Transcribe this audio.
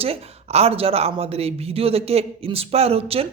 আর যারা আমাদের এই ভিডিও দেখে ইন্সপায়ার হচ্ছেন।